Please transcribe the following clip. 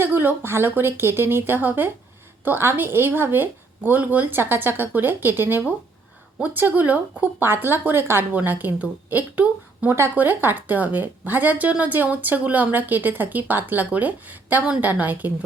এগুলো ভালো করে কেটে নিতে হবে। তো আমি এইভাবে গোল গোল চাকা চাকা করে কেটে নেব। উচ্ছেগুলো খুব পাতলা করে কাটবো না, কিন্তু একটু মোটা করে কাটতে হবে। ভাজার জন্য যে উচ্ছেগুলো আমরা কেটে থাকি পাতলা করে, তেমনটা নয় কিন্তু।